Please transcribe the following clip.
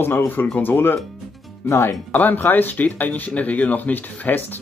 Euro für eine Konsole? Nein. Aber ein Preis steht eigentlich in der Regel noch nicht fest.